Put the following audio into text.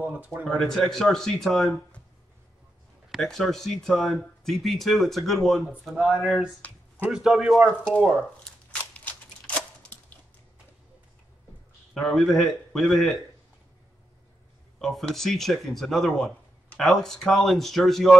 All right, it's XRC time. XRC time. DP2, it's a good one. That's the Niners. Who's WR4? All right, we have a hit. We have a hit. Oh, for the Sea Chickens, another one. Alex Collins, jersey auto.